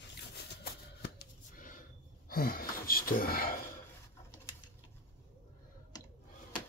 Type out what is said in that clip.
Just